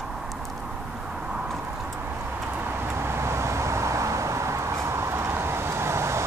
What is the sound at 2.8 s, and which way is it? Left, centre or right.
Vehicle, right.